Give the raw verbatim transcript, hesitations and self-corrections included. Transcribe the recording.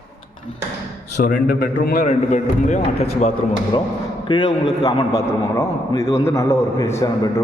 So ரெண்டு பெட்ரூமில் ரெண்டு பெட்ரூம்லேயும் அட்டாச் பாத்ரூம் வந்துடும். கீழே உங்களுக்கு காமன் பாத்ரூம் வரும். இது வந்து நல்ல ஒரு பெருசான பெட்ரூம்.